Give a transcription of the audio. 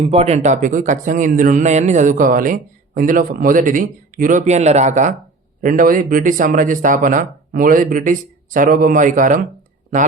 Important topic, ఖచ్చితంగా ఇందులో ఉన్నాయన్నీ చదువుకోవాలి. ఇందులో మొదటిది యూరోపియన్ల రాక, రెండవది బ్రిటిష్ సామ్రాజ్య స్థాపన, మూడవది బ్రిటిష్ సార్వభౌమాధికారం,